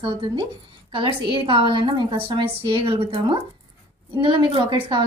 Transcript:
అవుతుంది. కలర్స్ ఏది కావాలన్నా మేము కస్టమైజ్ చేయగలుగుతాము. ఇందులో మీకు లాకెట్స్ కావాలి.